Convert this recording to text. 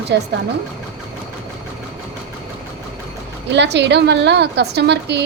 చేస్తాను. ఇలా చేయడం వల్ల కస్టమర్కి